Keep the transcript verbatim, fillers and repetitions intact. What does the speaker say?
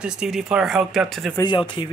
This D V D player hooked up to the video T V.